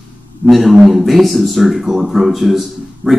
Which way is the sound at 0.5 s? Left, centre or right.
Centre.